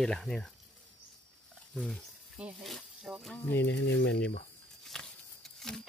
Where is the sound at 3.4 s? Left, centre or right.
Left.